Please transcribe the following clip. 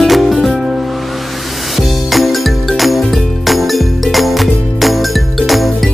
(no speech)